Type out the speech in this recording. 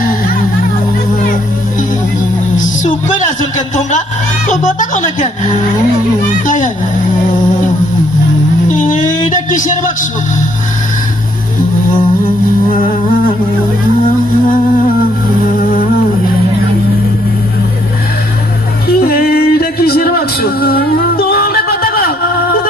চুপ করে আছেন কেন তোমরা? তো কথা কও না কেন? হায় হায়, এইটা কিসের বাক্স? এইটা কিসের বাক্স? তোমরা কথা কও।